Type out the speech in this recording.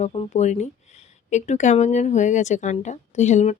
রকম পরিনি, একটু কেমন যেন হয়ে গেছে কানটা। তো হেলমেট।